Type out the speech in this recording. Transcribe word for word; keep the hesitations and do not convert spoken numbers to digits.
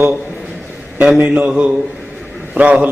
ইয়ামিনুহু।